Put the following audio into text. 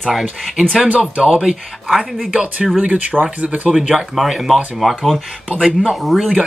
Times. In terms of Derby, I think they've got two really good strikers at the club in Jack Marriott and Martin Waghorn, but they've not really got